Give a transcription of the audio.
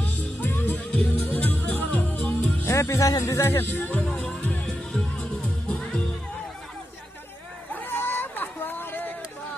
এ পিছাইছেন পিছাইছেন।